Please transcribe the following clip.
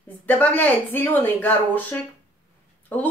Добавляет зеленый горошек, лук.